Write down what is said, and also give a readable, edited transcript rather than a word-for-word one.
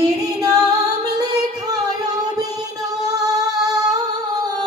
নাম লেখা রবে না।